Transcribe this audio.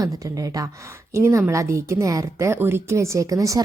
വന്നിട്ടുണ്ട് കേട്ടോ. ഇനി നമ്മൾ അതിലേക്ക് നേരത്തെ ഉരുക്കി വെച്ചേക്കുന്ന